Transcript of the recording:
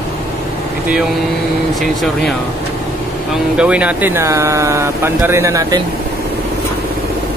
Ito yung sensor niya. Oh. Ang gawin natin, pandarin na natin.